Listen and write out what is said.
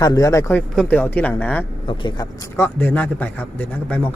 ขาดเหลืออะไรค่อยเพิ่มเติมเอาที่หลังนะ โอเคครับ ก็เดินหน้าขึ้นไปครับ เดินหน้าขึ้นไปมอง